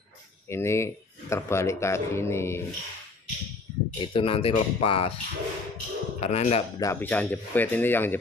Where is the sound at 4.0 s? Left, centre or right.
Left.